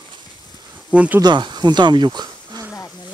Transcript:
Вон туда, вон там юг. Ну ладно.